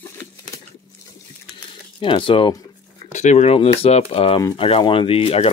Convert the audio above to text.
Yeah, so today we're gonna open this up. I got one of the, I got